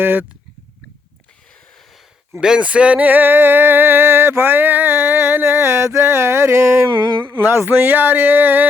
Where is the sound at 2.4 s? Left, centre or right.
Centre; by 6.9 s right.